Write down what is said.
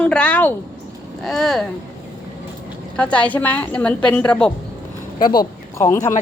เรา เออ เข้าใจใช่ไหมเนี่ยมันเป็นระบบของธรรม